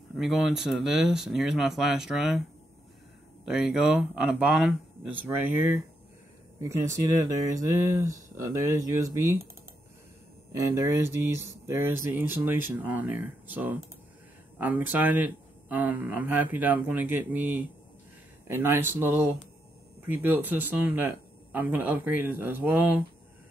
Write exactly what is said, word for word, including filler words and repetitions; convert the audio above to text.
Let me go into this, and here's my flash drive. There you go. On the bottom, it's right here. You can see that there is this, uh, there is U S B, and there is these, there is the installation on there. So I'm excited. Um, I'm happy that I'm gonna get me a nice little pre-built system that I'm gonna upgrade as well.